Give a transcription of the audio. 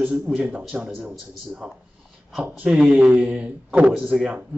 就是物件导向的这种程式哈。好，所以 Go 是这个样。